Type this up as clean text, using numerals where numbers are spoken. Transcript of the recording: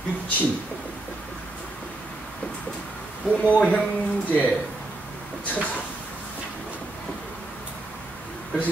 육친, 부모, 형제, 처사. 그래서